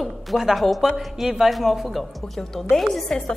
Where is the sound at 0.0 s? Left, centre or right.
Centre.